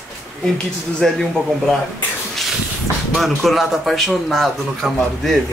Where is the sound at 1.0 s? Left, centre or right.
Centre.